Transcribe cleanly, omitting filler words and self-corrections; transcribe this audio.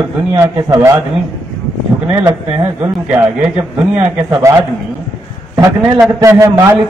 दुनिया के सब आदमी झुकने लगते हैं जुल्म के आगे, जब दुनिया के सब आदमी थकने लगते हैं मालिक।